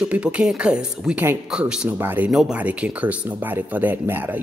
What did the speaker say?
People can't cuss. We can't curse nobody. Nobody can curse nobody for that matter.